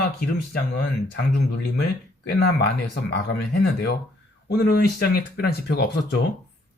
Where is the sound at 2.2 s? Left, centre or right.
Left.